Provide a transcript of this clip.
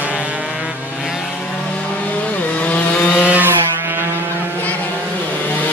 (no speech)